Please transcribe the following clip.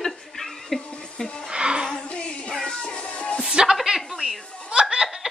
Stop it, please.